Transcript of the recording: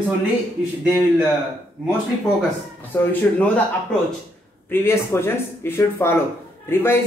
Only they will mostly focus. So you should know the approach. Previous questions you should follow. Revise.